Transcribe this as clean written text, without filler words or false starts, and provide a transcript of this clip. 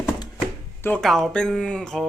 ตัวเก่าเป็นขอ